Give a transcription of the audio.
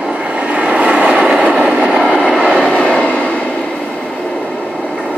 (no speech)